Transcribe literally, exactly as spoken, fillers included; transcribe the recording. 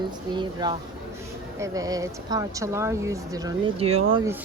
Lira. Evet, parçalar yüz lira. Ne diyor?